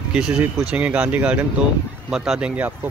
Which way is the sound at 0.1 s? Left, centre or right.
Centre.